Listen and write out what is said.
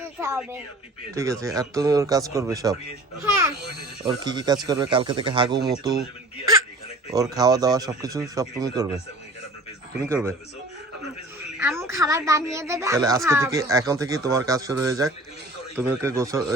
দিতে হবে। ঠিক আছে, আর তুমি ওর কাজ করবে সব? হ্যাঁ। ওর কি কি কাজ করবে কালকে থেকে? হাগু মুতু, ওর খাওয়া দাওয়া সবকিছু সব তুমি করবে? তুমি করবে? আম্মু খাবার বানিয়ে দেবে। তাহলে আজকে থেকে, এখন থেকেই তোমার কাজ শুরু হয়ে যাক। তুমি ওকে গোসল।